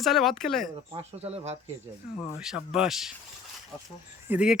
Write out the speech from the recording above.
চালে ভাত খেলে? 500 চালে ভাত খেয়েছি আজকে। ও সাব্বাস। আসো। এদিকে।